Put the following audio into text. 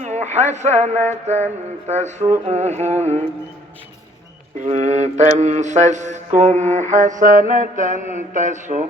হাসানাতান তাসুউহুম, in তামসাসকুম হাসানাতান।